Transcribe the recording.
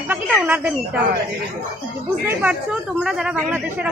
বাকিটা ওনাদের নিতে হবে। বুঝতেই পারছো তোমরা যারা বাংলাদেশের।